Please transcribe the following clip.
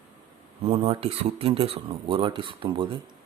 3 வாட்டி சுற்றின்ட்டே சொல்லணும். ஒரு வாட்டி சுற்றும்போது.